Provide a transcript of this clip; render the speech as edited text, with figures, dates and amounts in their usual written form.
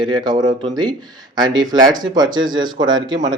Area cover అవుతుంది. And ఈ ఫ్లాట్స్ని purchase చేసుకోవడానికి మనకు